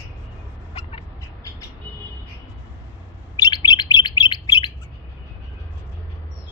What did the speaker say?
(no speech)